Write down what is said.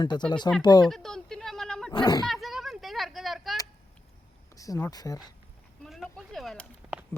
मिनटं, चला संपव. दोन तीन वेळा मला म्हटलं, असं का म्हणते सारखं सारखं? This is not fair. मला नको जेवायला.